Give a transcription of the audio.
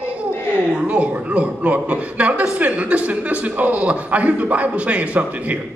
Oh, Lord, Lord, Lord, Lord. Now listen, listen, listen. Oh, I hear the Bible saying something here.